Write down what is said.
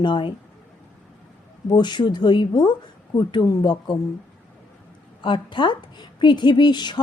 নয়। বসুধৈব কুটুম্বকম, অর্থাৎ পৃথিবীর।